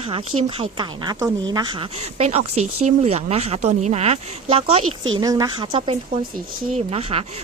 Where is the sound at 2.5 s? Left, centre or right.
Right.